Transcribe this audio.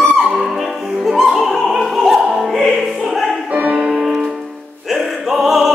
Un poco insolente. Vergogna.